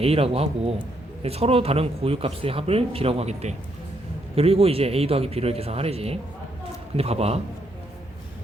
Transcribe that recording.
A라고 하고 서로 다른 고유값의 합을 B라고 하겠대. 그리고 이제 A 더하기 B를 계산하래지. 근데 봐봐.